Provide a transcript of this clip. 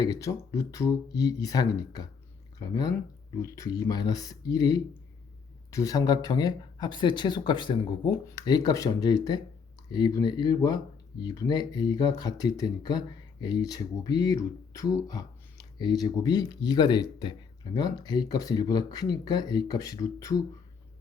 되겠죠? 루트 2 이상이니까. 그러면 루트 2 마이너스 1이 두 삼각형의 합의 최소값이 되는 거고 a 값이 언제일 때? A분의 1과 2분의 a가 같을 때니까 a제곱이 2가 될 때, 그러면 a 값은 1보다 크니까 a 값이 루트